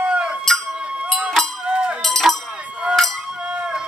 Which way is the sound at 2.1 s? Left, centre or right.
Centre.